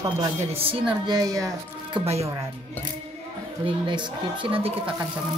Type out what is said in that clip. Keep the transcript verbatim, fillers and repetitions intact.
Belanja di Sinarjaya Kebayoran ya. Link deskripsi nanti kita akan cantumkan.